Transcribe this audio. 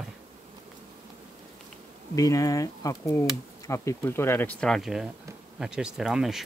Bine, acum apicultorii ar extrage aceste rame și